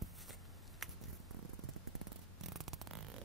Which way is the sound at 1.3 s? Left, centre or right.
Right.